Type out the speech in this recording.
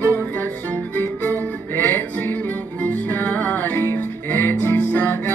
Θα σου πω, έτσι μου γουστάρει, έτσι σ' αγαπώ.